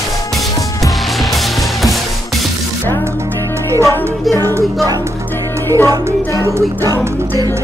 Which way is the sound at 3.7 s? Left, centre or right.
Right.